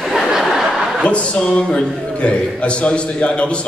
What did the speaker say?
What song are you... Okay, I saw you say, yeah, I know the song.